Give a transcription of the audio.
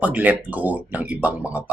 Pag-let go ng ibang mga